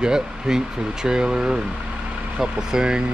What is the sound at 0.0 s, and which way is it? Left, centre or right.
Speech, centre.